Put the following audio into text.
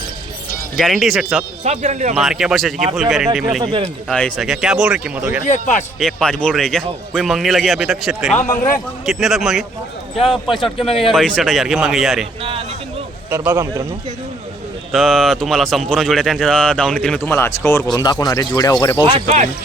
Guarantee सेठ सब? सब guarantee. मार्के बशाची की फुल guarantee मिलेगी. ऐसा क्या? क्या बोल रहे कीमत वगैरह? 1.5. 1.5 बोल रहे क्या? कोई मांगने लगी अभी तक शेतकरी? हाँ, मांग रहे. कितने तक मांगे? क्या, 65 के मांगे यार. 65,000 की मांगे जा रे. तर बघा मित्रांनो, तर तुम्हाला संपूर्ण जोड्या त्यांच्या दावणीतील मी तुम्हाला आज कवर करून दाखवणार आहे. जोड्या वगैरे पाहू शकता तुम्ही.